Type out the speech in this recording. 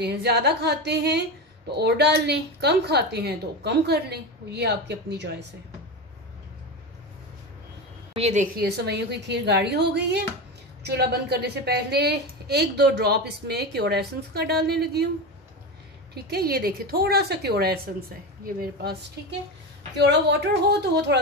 ज़्यादा खाते हैं तो और डाल लें, कम खाते हैं तो कम कर लें, ये आपकी अपनी चॉइस है। ये देखिए सेवइयों की खीर गाढ़ी हो गई है। चूल्हा बंद करने से पहले 1-2 ड्रॉप इसमें क्योड़ा एसेंस का डालने लगी हूँ। ठीक है, ये देखिए थोड़ा सा क्योड़ा एसेंस है ये मेरे पास। ठीक है, क्योड़ा वाटर हो तो वो थोड़ा।